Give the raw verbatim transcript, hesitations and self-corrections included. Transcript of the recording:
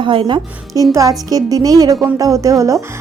হয় না, কিন্তু আজকের দিনেই এরকমটা হতে হলো।